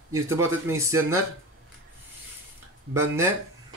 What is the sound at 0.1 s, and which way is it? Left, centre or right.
Speech, centre.